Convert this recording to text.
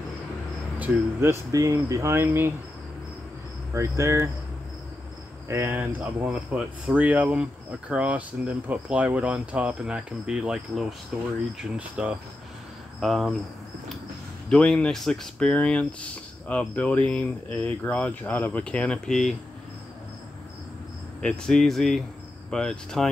to this beam behind me right there. And I'm going to put three of them across and then put plywood on top, and that can be like a little storage and stuff. Doing this experience of building a garage out of a canopy, it's easy, but it's time.